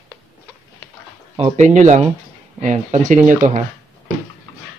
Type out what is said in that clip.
Open nyo lang. Ayan, pansinin nyo to ha.